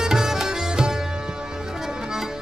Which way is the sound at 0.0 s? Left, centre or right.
Centre.